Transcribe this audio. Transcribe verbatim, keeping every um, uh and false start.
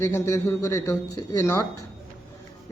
এখান থেকে শুরু করে এটা হচ্ছে এ নট.